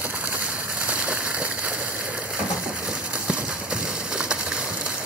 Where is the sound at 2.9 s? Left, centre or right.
Centre.